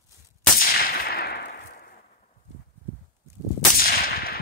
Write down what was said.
(no speech)